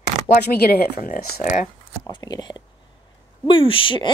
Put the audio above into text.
Watch me get a hit from this, okay? Watch me get a hit. Boosh!